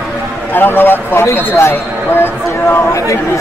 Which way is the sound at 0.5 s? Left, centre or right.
Left.